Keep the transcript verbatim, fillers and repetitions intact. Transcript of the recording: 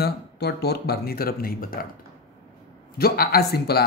તો આ ટોર્ક બહારની તરફ નહીં બતાડતો. જો આ આ સિમ્પલ.